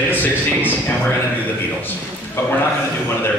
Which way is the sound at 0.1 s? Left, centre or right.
Left.